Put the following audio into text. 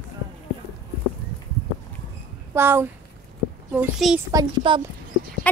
Well, we'll see, SpongeBob.